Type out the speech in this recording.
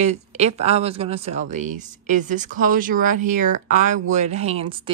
If I was going to sell these, is this closure right here, I would hand stitch.